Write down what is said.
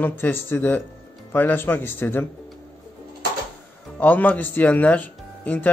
Testi de paylaşmak istedim. Almak isteyenler internet